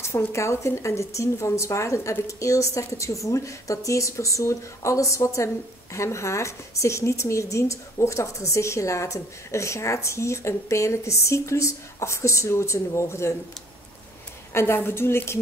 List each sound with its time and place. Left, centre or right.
0.0 s a woman's voice: left
14.5 s a woman's voice: left